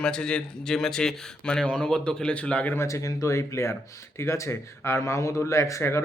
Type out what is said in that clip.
ম্যাচে যে ম্যাচে মানে অনবদ্য খেলেছিল আগের ম্যাচে কিন্তু এই প্লেয়ার, ঠিক আছে। আর মাহমুদুল্লাহ 111।